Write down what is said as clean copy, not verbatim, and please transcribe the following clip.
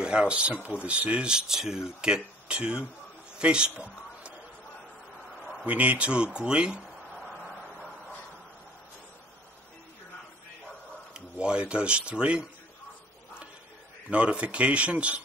How simple this is to get to Facebook. We need to agree. Why it does 3. Notifications.